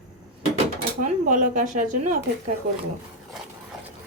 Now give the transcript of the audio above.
এখন বলক আসার জন্য অপেক্ষা করব।